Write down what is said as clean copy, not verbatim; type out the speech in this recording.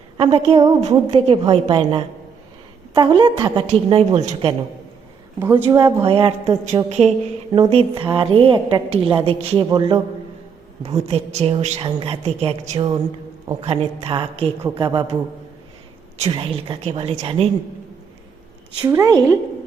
আমরা কেউ ভূত দেখে ভয় পায় না, তাহলে থাকা ঠিক নয় বলছো কেন? ভজুয়া ভয়ার্ত চোখে নদীর ধারে একটা টিলা দেখিয়ে বলল, ভূতের চেয়েও সাংঘাতিক একজন ওখানে থাকে খোকাবাবু। চুড়াইল কাকে বলে জানেন? চুড়াইল?